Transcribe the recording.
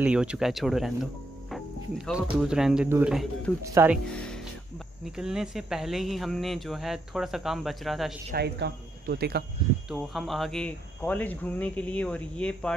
ही हो चुका है, छोड़ो रहने दो, तू रहने दे, दूर रहे तू सारे। निकलने से पहले ही हमने जो है थोड़ा सा काम बच रहा था शाहिद का, तोते का, तो हम आगे कॉलेज घूमने के लिए। और ये पार्ट।